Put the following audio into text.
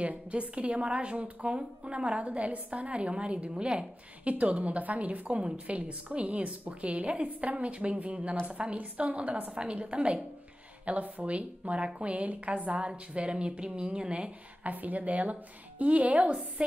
Disse que iria morar junto com o namorado dela e se tornariam marido e mulher. E todo mundo da família ficou muito feliz com isso, porque ele era extremamente bem-vindo na nossa família e se tornou da nossa família também. Ela foi morar com ele, casaram, tiveram a minha priminha, né, a filha dela. E eu